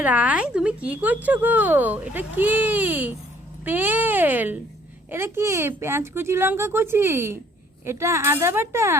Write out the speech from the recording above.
রাই, তুমি কি করছো গো? এটা কি তেল? এটা কি পেঁয়াজ কুচি, লঙ্কা কুচি? এটা আদা বাটা?